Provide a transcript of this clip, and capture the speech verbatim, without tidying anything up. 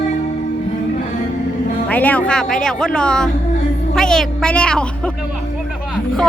ไปแล้วค่ะ ไปแล้วคนรอ พระเอกไปแล้ว ครบแล้วว่ะครบแล้วว่ะ